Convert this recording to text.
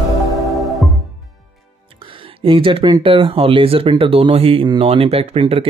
Inkjet printer और laser printer दोनों ही non impact printer के।